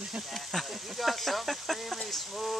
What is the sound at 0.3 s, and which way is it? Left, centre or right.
Speech, centre.